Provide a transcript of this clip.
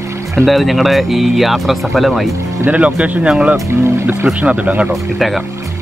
എന്തായാലും ഞങ്ങളുടെ ഈ യാത്ര സഫലമായി. ഇതിന്റെ ലൊക്കേഷൻ ഞങ്ങൾ ഡിസ്ക്രിപ്ഷനകത്ത് ഇടാം കേട്ടോ. ഇട്ടേക്കാം.